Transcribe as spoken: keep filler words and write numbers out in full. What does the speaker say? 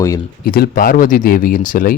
கோயில். இதில் பார்வதி தேவியின் சிலை.